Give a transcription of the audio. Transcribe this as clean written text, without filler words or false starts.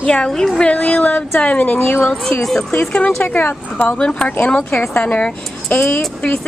Yeah, we really love Diamond, and you will too. So please come and check her out at the Baldwin Park Animal Care Center, A3.